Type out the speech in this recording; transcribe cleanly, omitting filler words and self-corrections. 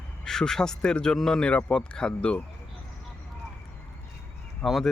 সুস্বাস্থ্যের জন্য নিরাপদ খাদ্য। আমাদের।